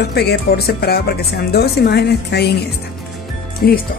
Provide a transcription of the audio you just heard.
Los pegué por separado para que sean dos imágenes que hay en esta. Listo.